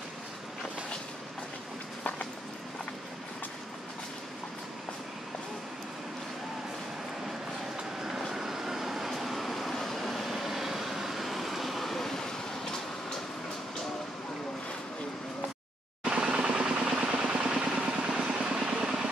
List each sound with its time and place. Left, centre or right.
8.4 s vehicle: centre
16.0 s vehicle: right
16.4 s engine: centre
16.9 s vehicle: right